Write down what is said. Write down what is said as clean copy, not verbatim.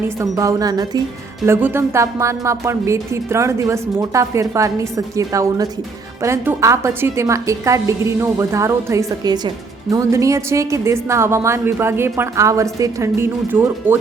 સંભાવના નથી. લઘુત્તમ તાપમાનમાં પણ 2થી 3 દિવસ મોટા ફેરફારની શક્યતાઓ નથી, પરંતુ આ પછી તેમાં એકાદ ડિગ્રીનો વધારો થઈ શકે છે. નોંધનીય છે કે દેશના હવામાન વિભાગે પણ આ વર્ષે ઠંડીનું જોર ઓછું.